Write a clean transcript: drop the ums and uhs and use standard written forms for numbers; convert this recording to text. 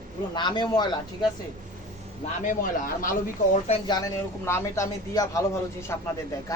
এগুলো নামে ময়লা, ঠিক আছে, নামে ময়লা। আর মালবিকা অল টাইম জানেন এরকম নামে টামে দিয়া ভালো ভালো জিনিস আপনাদের দেয়।